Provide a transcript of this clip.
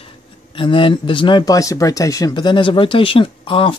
And then there's no bicep rotation, but then there's a rotation after.